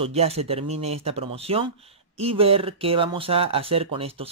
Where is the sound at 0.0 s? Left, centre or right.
Centre.